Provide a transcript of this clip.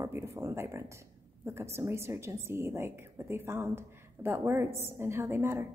Beautiful and vibrant. Look up some research and see like what they found about words and how they matter.